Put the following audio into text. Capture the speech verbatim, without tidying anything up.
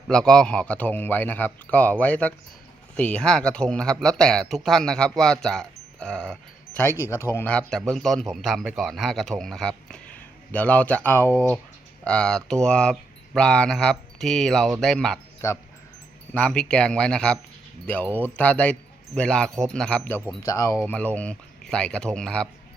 เราก็ห่อกระทงไว้นะครับ ก็ไว้สัก สี่ห้ากระทงนะครับ แล้วแต่ทุกท่านนะครับว่าจะ ใช้กี่กระทงนะครับ แต่เบื้องต้นผมทำไปก่อนห้ากระทงนะครับ เดี๋ยวเราจะเอา ตัวปลานะครับที่เราได้หมักกับ น้ำพริกแกงไว้นะครับ เดี๋ยวถ้าได้เวลาครบนะครับ เดี๋ยวผมจะเอามาลงใส่กระทงนะครับ